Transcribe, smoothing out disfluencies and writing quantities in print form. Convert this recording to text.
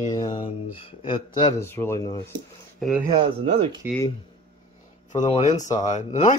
And that is really nice. And it has another key for the one inside. The nice